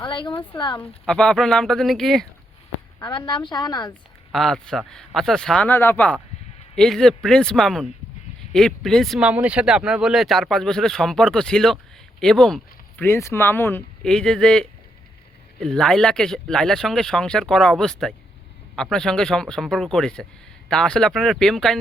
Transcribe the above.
ওয়ালাইকুম আসসালাম। আপা, আপনার নামটা জানি কি? আমার নাম শাহনাজ। আচ্ছা আচ্ছা, শাহনাজ আপা, এই যে প্রিন্স মামুন, এই প্রিন্স মামুনের সাথে আপনার বলে 4-5 বছরের সম্পর্ক ছিল এবং প্রিন্স মামুন এই যে যে লাইলার সঙ্গে সংসার করা অবস্থায় আপনার সঙ্গে সম্পর্ক করেছে, তা আসলে আপনার প্রেম কাহিনী।